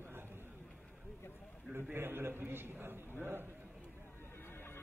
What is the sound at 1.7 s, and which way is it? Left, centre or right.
A man's voice, right.